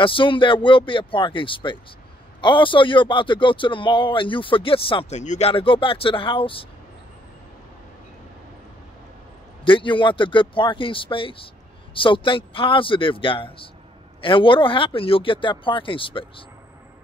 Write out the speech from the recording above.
Assume there will be a parking space. Also, you're about to go to the mall and you forget something. You got to go back to the house. Didn't you want the good parking space? So think positive, guys. And what'll happen, you'll get that parking space.